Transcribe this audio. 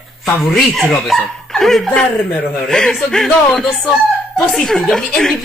Favorit Robinson. Och det värmer att höra. Jag blir så glad och så positiv. Jag blir ännu.